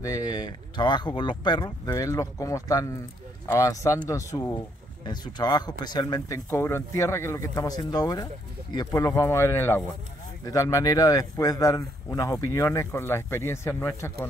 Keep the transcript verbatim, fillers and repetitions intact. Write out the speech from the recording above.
De trabajo con los perros, de verlos cómo están avanzando en su, en su trabajo, especialmente en cobro en tierra, que es lo que estamos haciendo ahora, y después los vamos a ver en el agua. De tal manera después dar unas opiniones con las experiencias nuestras con